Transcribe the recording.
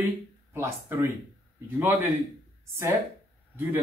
Plus 3. Ignore the set, do the